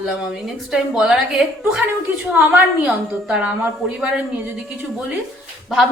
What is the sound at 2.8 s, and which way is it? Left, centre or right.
A woman's voice, centre.